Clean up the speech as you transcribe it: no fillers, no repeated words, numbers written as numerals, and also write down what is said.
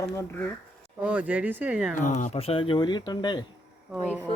പറഞ്ഞിട്ടൊരു. ഓ, JDC കഴിഞ്ഞാണോ? ആ, പക്ഷേ ജോലി കിട്ടണ്ടേ? ഓ.